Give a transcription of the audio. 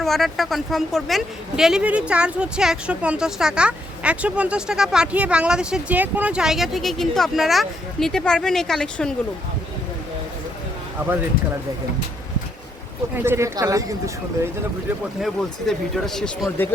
অর্ডারটা কনফার্ম করবেন। Delivery charge হচ্ছে 150 টাকা। 150 টাকা পাঠিয়ে বাংলাদেশের যে কোনো জায়গা থেকে কিন্তু আপনারা নিতে পারবেন এই কালেকশনগুলো। আবার রেড কালার দেখেন। এই যে red colour। কালারই কিন্তু সুন্দর। এই জন্য ভিডিও প্রথমে বলছি যে ভিডিওটা শেষ পর্যন্ত দেখলে।